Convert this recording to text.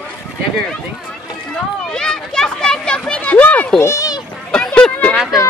Do you have your thing? No. Io ti aspetto qui davanti. Wow! What happened?